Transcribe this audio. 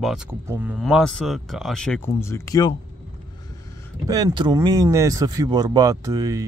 Bați cu pumnul în masă, că așa e cum zic eu. Pentru mine să fii bărbat.